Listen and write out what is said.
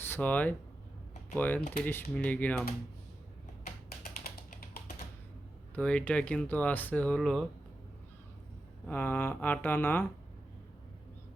6.30 milligram. তো এটা কিন্তু আছে হলো 8 আনা।